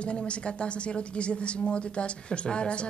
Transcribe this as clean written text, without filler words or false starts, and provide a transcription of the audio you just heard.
Δεν είμαι σε κατάσταση ερωτικής διαθεσιμότητας. Άρα.